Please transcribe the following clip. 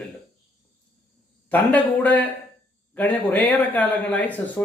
തന്റെ കൂടെ കഴിഞ്ഞ കുറേയേറെ കാലങ്ങളായി ശുശ്രൂഷ.